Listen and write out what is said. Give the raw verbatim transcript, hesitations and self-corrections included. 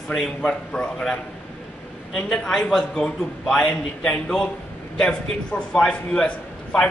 Framework Program. And then I was going to buy a Nintendo dev kit for five U S five.